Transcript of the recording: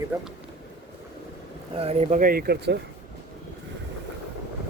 एकदम. आणि बघा इकडचं.